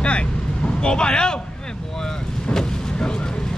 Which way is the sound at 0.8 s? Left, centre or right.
Left.